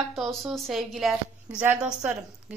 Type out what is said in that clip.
Dolusu sevgiler. Güzel dostlarım.